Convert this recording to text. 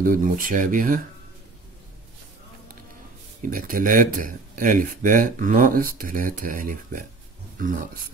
حدود متشابهة، يبقى 3 ألف باء ناقص 3 ألف باء ناقص.